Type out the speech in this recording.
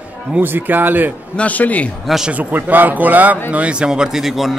Musicale. Nasce lì, nasce su quel palco là. Noi siamo partiti con